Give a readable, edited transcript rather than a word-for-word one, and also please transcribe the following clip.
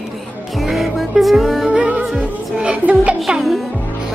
Dùng cận cảnh.